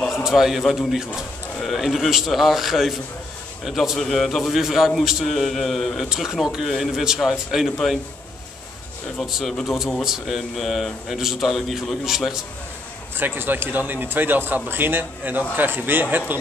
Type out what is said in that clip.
Maar goed, wij doen niet goed. In de rust aangegeven dat we weer vooruit moesten, terugknokken in de wedstrijd, 1 op 1. Wat bij Dordt hoort. En dus uiteindelijk niet gelukt, dus slecht. Het gek is dat je dan in die tweede helft gaat beginnen en dan krijg je weer het probleem.